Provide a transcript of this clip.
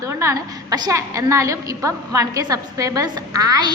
അതുകൊണ്ടാണ്. പക്ഷേ എന്നാലും ഇപ്പം 1K subscribers ആയി.